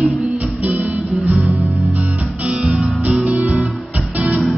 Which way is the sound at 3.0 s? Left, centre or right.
Right.